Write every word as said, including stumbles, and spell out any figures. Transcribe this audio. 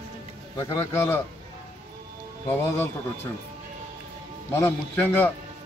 రకరకాల ప్రమాదాలతో వచ్చింది. మనం ముఖ్యంగా.